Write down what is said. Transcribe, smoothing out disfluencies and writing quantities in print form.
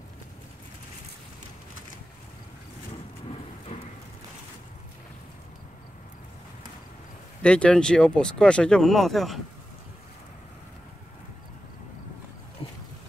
Để cho chị ở bộ squash cho nó theo.